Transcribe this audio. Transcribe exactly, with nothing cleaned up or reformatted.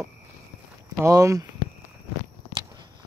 Um.